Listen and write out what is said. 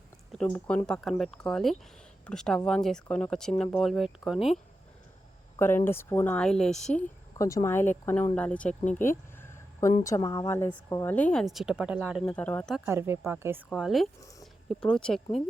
రుబ్బుకొని పక్కన పెట్టుకోవాలి. ఇప్పుడు స్టవ్ ఆన్ చేసుకొని ఒక చిన్న బౌల్ పెట్టుకొని ఒక 2 స్పూన్ ఆయిల్ వేసి, కొంచెం ఆయిల్ ఎక్కువనే ఉండాలి చట్నీకి. కొంచెం ఆవాలు వేసుకోవాలి. అది చిటపటలాడిన తర్వాత కరివేపాకు వేసుకోవాలి. ఇప్పుడు చట్నీ.